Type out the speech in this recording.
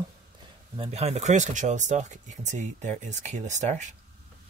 And then behind the cruise control stalk, you can see there is keyless start.